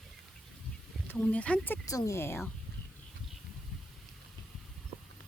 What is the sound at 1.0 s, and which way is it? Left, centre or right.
Speech, left.